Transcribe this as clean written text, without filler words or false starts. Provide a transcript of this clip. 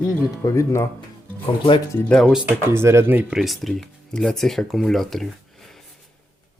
І, відповідно, в комплекті йде ось такий зарядний пристрій для цих акумуляторів.